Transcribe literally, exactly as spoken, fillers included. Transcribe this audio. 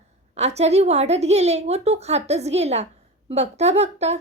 आचारी वाढत गेले व तो खातच गेला. बघता बघता.